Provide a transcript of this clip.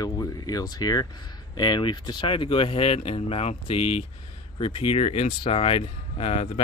Wheels here, and we've decided to go ahead and mount the repeater inside the